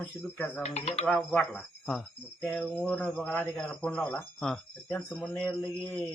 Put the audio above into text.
बिबट्याचा म्हणजे वाघ वाटला. मग त्या वन विभागाला अधिकाऱ्याला फोन लावला. तर त्यांचं म्हणणं यायलं की.